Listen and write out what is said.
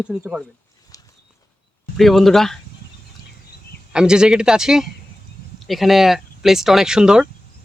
কিছু নিতে পারবেন। প্রিয় বন্ধুরা, আমি যে জায়গাটিতে আছি এখানে প্লেসটা অনেক সুন্দর।